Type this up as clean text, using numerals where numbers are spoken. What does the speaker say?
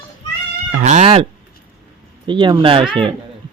હાલ થઈ ગયા, હમણાં આવશે.